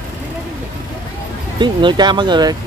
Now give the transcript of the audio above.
Tiếng người Cham hay người Việt?